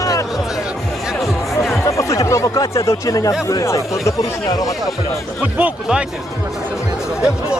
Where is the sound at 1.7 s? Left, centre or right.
Left.